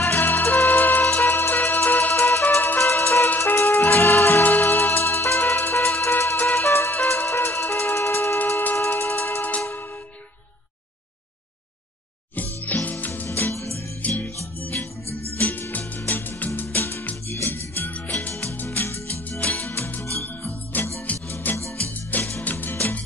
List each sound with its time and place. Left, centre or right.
0.0 s music: left
2.5 s ice cream truck: left
2.8 s music: left
8.5 s music: left
12.4 s music: left
13.5 s music: left
14.0 s music: left
15.3 s music: left
17.9 s music: left